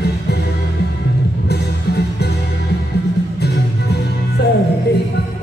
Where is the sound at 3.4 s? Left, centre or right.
Left.